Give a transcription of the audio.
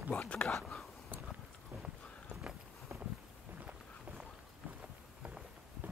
Łatka.